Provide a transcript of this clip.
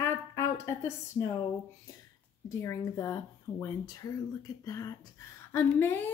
out at the snow during the winter. Look at that. Amazing.